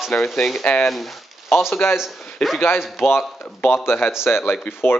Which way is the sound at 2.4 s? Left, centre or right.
Centre.